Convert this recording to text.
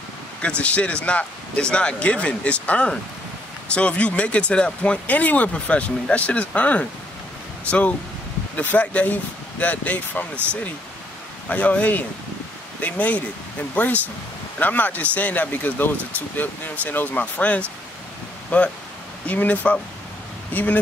Because the shit is not, it's not given, it's earned. So if you make it to that point anywhere professionally, that shit is earned. So the fact that they from the city, why y'all hating? They made it. Embrace them. And I'm not just saying that because those are two, you know what I'm saying, those are my friends. But even if